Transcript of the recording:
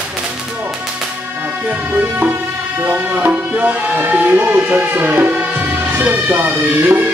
啊，建辉、梁安中，啊，地府千岁，圣驾莅临。